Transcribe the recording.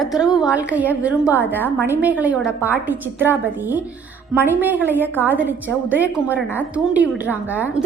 துறவு வாழ்க்கையை விரும்பாத மணிமேகலையோட பாட்டி சித்ராபதி மணிமேகலையை காதலிச்ச உதயகுமரனை தூண்டி விடுறாங்க.